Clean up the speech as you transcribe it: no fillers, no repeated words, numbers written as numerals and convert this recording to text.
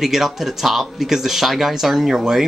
To get up to the top because the Shy Guys aren't in your way.